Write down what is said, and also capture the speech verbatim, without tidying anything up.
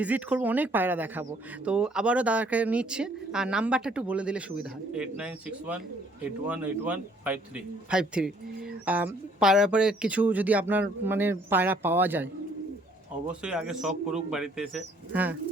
Visit করবো, অনেক পায়রা দেখাবো। তো আবারও দাদাকে নিচ্ছে, আর নাম্বারটা একটু বলে দিলে সুবিধা হয়। Eight nine six one eight one eight one five three. Five three. পায়রার পরে কিছু যদি আপনার মানে পায়রা পাওয়া যায়। অবশ্যই আগে শখ করুক বাড়িতে এসে। হ্যাঁ।